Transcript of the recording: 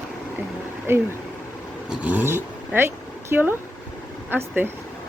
এই এই কি হলো? আস্তে।